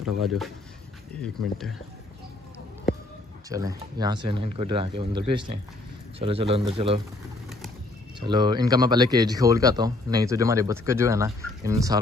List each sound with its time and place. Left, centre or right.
0.2 s speech: centre
3.4 s speech: centre
8.2 s speech: centre